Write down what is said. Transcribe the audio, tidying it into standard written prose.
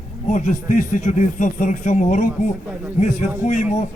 Отже, з 1947 року ми святкуємо.